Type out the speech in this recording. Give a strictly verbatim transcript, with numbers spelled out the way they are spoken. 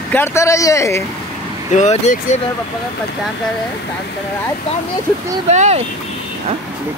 करते रहिए। तो देखिए मेरे पापा का पहचान कर रहे हैं, काम कर रहे हैं। आज काम नहीं, छुट्टी भाई। हाँ?